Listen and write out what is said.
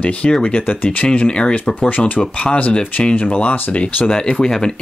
To here, we get that the change in area is proportional to a positive change in velocity, so that if we have an